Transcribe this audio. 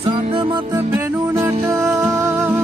සඳ මත පෙනුනට.